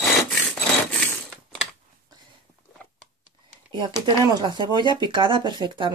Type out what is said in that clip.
Y aquí tenemos la cebolla picada perfectamente.